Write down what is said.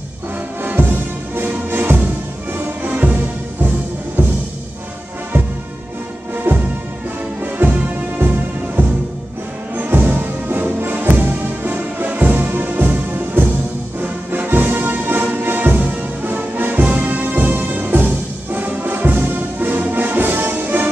(no speech)